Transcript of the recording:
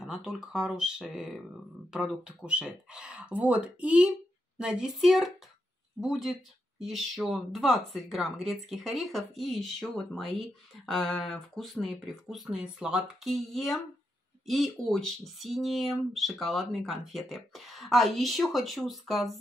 Она только хорошие продукты кушает. Вот, и на десерт будет еще 20 грамм грецких орехов и еще вот мои вкусные, привкусные, сладкие и очень синие шоколадные конфеты. А еще хочу сказать,